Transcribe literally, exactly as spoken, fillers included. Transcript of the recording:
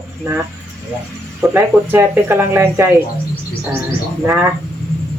นะ กดไลค์กดแชร์เป็นกำลังแรงใจ อ่านะ